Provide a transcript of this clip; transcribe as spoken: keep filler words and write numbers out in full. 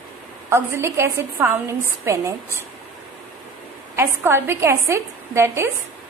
Oxalic acid found in spinach. Ascorbic acid, that is